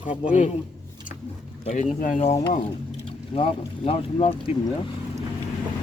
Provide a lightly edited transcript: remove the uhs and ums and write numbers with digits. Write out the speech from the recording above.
ครับบ่ให้ลุง ไปเห็นนายรองมั่ง เราสำลักกินแล้ว